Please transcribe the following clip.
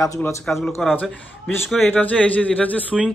কাজগুলো আছে, কাজগুলো করা আছে। বিশেষ করে এটার যে এই যে এটার যে সুইং।